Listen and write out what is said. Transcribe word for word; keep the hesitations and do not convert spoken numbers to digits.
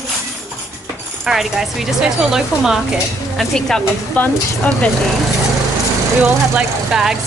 Alrighty guys, so we just went to a local market and picked up a bunch of veggies. We all have like bags.